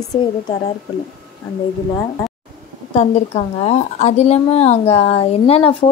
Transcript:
ஏதோ தராரு போல் அந்த இதில் தந்திருக்காங்க. அது இல்லாமல் அங்கே என்னென்ன.